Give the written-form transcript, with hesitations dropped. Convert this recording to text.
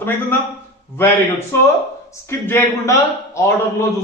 అర్థమవుతుందా? Very good. So skip చేయకుండా order లో.